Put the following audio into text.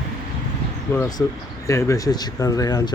Burası E5'e çıkan Reyhan.